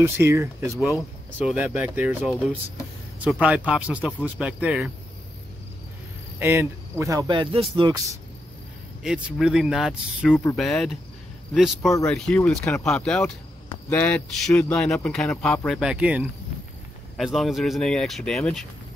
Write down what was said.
Loose here as well, so that back there is all loose. So it probably popped some stuff loose back there. And with how bad this looks, it's really not super bad. This part right here where this kind of popped out, that should line up and kind of pop right back in, as long as there isn't any extra damage.